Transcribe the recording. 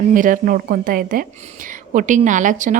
Mirror ನೋಡ್ಕೊತಾ ಇದ್ದೆ. ಒಟ್ಟಿಗೆ ನಾಲ್ಕು ಜನ.